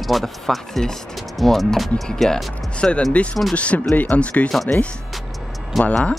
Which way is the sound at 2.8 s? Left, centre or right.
Left.